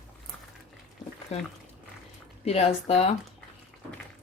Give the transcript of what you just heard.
Bakın. Biraz daha.